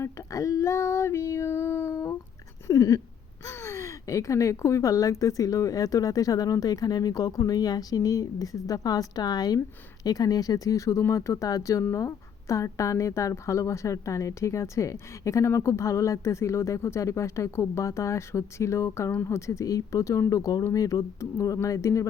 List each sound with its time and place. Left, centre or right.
0.0 s female singing: left
2.6 s a sound: left
3.6 s a sound: left
3.8 s a woman's voice: left
11.1 s a woman's voice: left
11.9 s a woman's voice: left
15.4 s speech: left
19.5 s a woman's voice: left
20.3 s speech: left
20.7 s a woman's voice: left